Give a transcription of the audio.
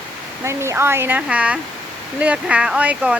ไม่มีอ้อยนะคะ เลือกหาอ้อยก่อน